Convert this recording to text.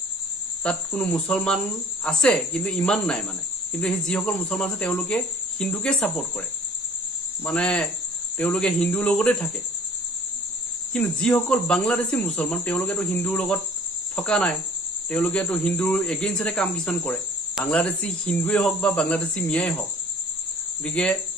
তাত কোনো মুছলমান আছে, কিন্তু ইমান নাই মানে। কিন্তু সেই যিসকল মুছলমান আছে, তেওঁলোকে হিন্দুকে ছাপৰ্ট কৰে, মানে তেওঁলোকে হিন্দুৰ লগতে থাকে। কিন্তু যিসকল বাংলাদেশী মুছলমান, তেওঁলোকেতো হিন্দুৰ লগত থকা নাই, তেওঁলোকেতো হিন্দুৰ এগেইনষ্টতে কাম কিছুমান কৰে। বাংলাদেশী হিন্দুৱে হওক বা বাংলাদেশী মিয়াই হওক, গতিকে।